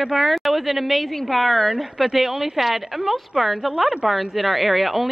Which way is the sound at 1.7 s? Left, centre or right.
Centre.